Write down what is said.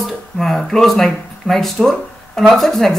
Closed night store, and also it's an